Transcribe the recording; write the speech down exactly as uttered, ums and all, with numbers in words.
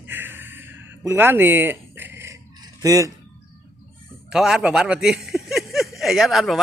มึงร้านนี่ ถือ เขาอ่านประวัติมาที่ ไอ้ยันอ่านประวัติ